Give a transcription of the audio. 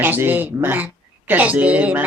Cache des mains, cache des mains.